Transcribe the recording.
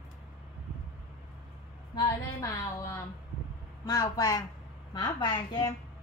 Rồi đây màu vàng, mã vàng cho em.